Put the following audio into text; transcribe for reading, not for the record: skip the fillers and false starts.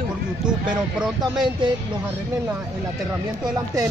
Por YouTube, pero prontamente nos arreglen el aterramiento de la antena.